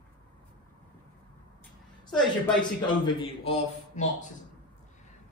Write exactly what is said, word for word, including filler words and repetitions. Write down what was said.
So there's your basic overview of Marxism.